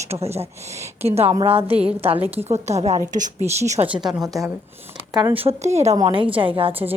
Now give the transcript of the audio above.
হয়ে যায়। কিন্তু আমাদের তাহলে কী করতে হবে, আরেকটু বেশি সচেতন হতে হবে। কারণ সত্যিই এরম অনেক জায়গা আছে যে।